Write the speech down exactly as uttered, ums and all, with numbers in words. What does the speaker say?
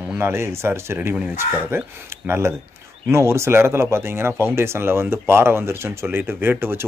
முன்னாலேயே விசாரித்து ரெடி பண்ணி வச்சுக்கிறது நல்லது. இன்னும் ஒரு சில இடத்துல பார்த்தீங்கன்னா ஃபவுண்டேஷனில் வந்து பாறை வந்துருச்சுன்னு சொல்லிட்டு வேட்டு வச்சு.